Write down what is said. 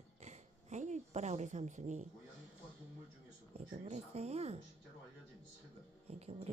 아유 이뻐라 우리 삼순이. 애교 부렸어요? 애교 부려.